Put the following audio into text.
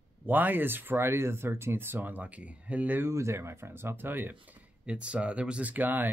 Why is Friday the 13th so unlucky? Hello there, my friends. I'll tell you. It's there was this guy.